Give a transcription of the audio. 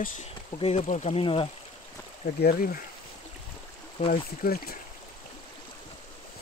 Porque he ido por el camino de aquí arriba, con la bicicleta.